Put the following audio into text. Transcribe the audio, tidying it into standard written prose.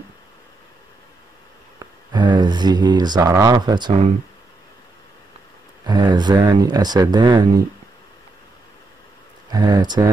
هذه زرافة. هذان أسدان. هاتان.